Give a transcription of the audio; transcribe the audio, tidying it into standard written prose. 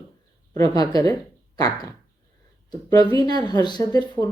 প্রভাকরের কাকা। তো প্রবীণ আর হর্ষদের ফোন।